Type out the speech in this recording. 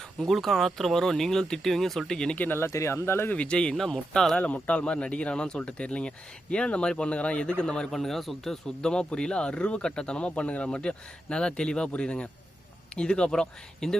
உங்களுக்கும் ஆத்திரம் வரும், நீங்களும் திட்டுவீங்கன்னு சொல்லிட்டு எனக்கே நல்லா தெரியும். அந்த அளவுக்கு விஜய் என்ன முட்டாளா இல்லை முட்டாள் மாதிரி நடிக்கிறானான்னு சொல்லிட்டு தெரியலிங்க. ஏன் இந்த மாதிரி பண்ணுகிறான், எதுக்கு இந்த மாதிரி பண்ணுகிறான்னு சொல்லிட்டு சுத்தமாக புரியல. அருவு கட்டத்தனமாக பண்ணுகிற மட்டும் நல்லா தெளிவாக புரியுதுங்க. இதுக்கப்புறம் இந்த